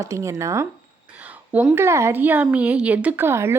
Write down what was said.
பார்த்தீங்கன்னா, உங்களை அறியாமையே எதுக்கு.